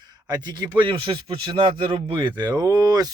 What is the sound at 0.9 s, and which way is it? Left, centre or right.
Speech, right.